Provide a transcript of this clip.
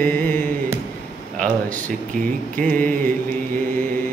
आशिकी के लिए।